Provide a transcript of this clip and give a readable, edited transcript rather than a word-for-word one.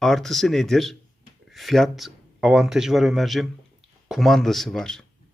Artısı nedir? Fiyat avantajı var Ömerciğim. Kumandası var.